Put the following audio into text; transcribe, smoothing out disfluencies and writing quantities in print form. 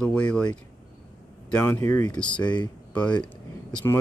The way like down here, you could say, but it's much.